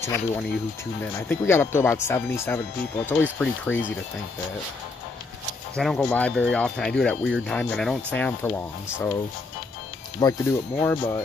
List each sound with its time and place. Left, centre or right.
0.0 s speech: centre
5.8 s speech: centre
10.2 s speech: centre